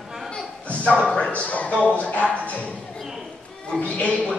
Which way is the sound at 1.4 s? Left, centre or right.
Left.